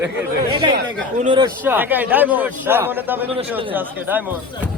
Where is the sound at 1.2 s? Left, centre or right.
Centre.